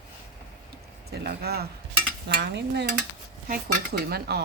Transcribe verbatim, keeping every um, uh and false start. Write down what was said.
เสร็จแล้วก็ ล้างนิดนึง ให้ขุยๆมันออก